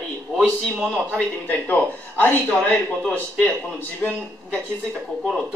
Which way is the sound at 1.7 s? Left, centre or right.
Left.